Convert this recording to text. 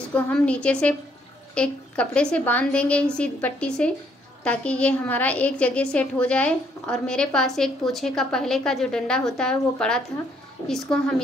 इसको हम नीचे से एक कपड़े से बांध देंगे इसी पट्टी से, ताकि ये हमारा एक जगह सेट हो जाए। और मेरे पास एक पोछे का पहले का जो डंडा होता है वो पड़ा था, इसको हम।